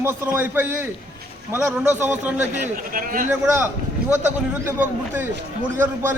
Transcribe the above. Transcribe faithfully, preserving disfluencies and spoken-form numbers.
సంవత్సరం అయిపోయి మళ్ళీ రెండో సంవత్సరంలోకి వెళ్ళి కూడా యువతకు నిరుద్యోగ భృతి మూడు వేల రూపాయలు.